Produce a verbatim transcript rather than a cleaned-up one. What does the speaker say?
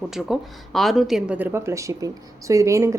போட்டிருக்கோம். அறுநூற்றி எண்பது ரூபாய் plus shipping. So இது வேணுங்கிற.